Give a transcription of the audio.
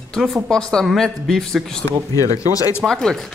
Truffelpasta met biefstukjes erop. Heerlijk. Jongens, eet smakelijk.